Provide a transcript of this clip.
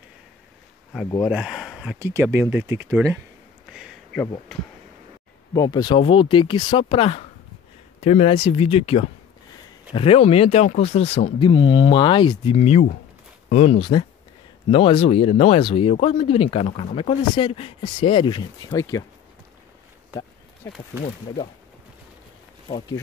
Agora, aqui que é bem o detector, né? Já volto. Bom, pessoal, voltei aqui só pra terminar esse vídeo aqui, ó. Realmente é uma construção de mais de 1000 anos, né? Não é zoeira, não é zoeira. Eu gosto muito de brincar no canal, mas quando é sério, é sério, gente. Olha aqui, ó. Tá. Será que tá filmando? Legal. Ó, aqui.